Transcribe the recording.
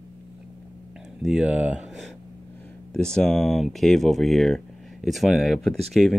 This cave over here, it's funny, like I put this cave in.